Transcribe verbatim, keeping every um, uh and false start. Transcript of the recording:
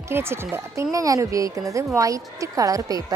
വെച്ചിട്ടുണ്ട്. പിന്നെ ഞാൻ ഉപയോഗിക്കുന്നത് white colour paper.